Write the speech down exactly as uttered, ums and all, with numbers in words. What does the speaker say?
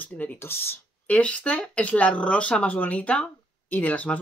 Dineritos. Este es la rosa más bonita y de las más